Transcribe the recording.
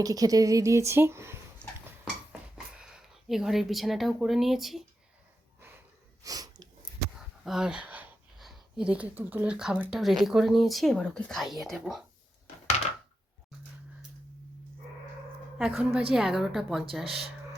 খেতে দিয়ে দিয়েছি, এ ঘরের বিছানাটাও করে নিয়েছি, আর এদিকে তুলতুলের খাবারটাও রেডি করে নিয়েছি। এবার ওকে খাইয়ে দেব। এখন বাজে 11:50।